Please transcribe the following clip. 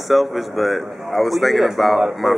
Selfish, but I was thinking about my